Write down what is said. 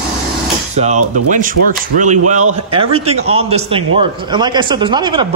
So the winch works really well. Everything on this thing works. And like I said, there's not even a